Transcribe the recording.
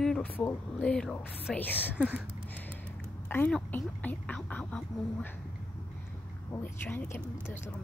Beautiful little face. I know, ow, ow, ow, oh, he's trying to get those little.